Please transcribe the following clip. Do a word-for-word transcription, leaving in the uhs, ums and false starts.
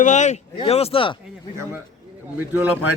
ভাই, কি অবস্থা? মিটুয়ালা।